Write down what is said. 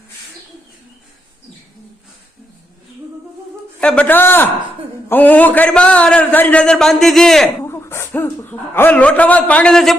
એ બટા, હું કરી બા, અરે તારી નજર બાંધી હતી. હવે લોટામાં પાણી નથી.